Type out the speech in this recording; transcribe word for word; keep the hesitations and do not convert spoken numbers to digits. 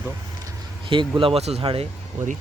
हे एक गुलाबाचं झाड आहे वरी.